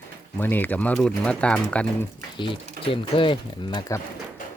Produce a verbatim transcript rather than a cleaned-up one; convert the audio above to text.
เมื่อนี้ก็มารุ่นมาตามกันอีกเช่นเคยนะครับ